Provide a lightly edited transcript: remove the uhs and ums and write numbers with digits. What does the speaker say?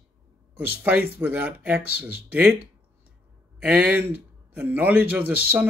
Because faith without acts is dead. And the knowledge of the Son